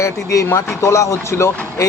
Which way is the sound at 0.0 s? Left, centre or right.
Left.